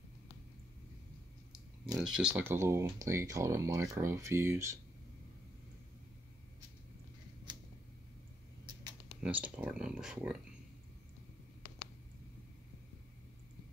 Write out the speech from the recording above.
But it's just like a little thing called a micro fuse. That's the part number for it.